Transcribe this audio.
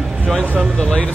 Join some of the latest.